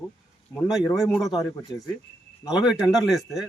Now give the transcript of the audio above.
మొన్న 23వ తారీఖు వచ్చేసి 40 టెండర్లు వేస్తే.